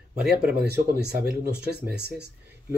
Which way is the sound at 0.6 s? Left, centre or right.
Right.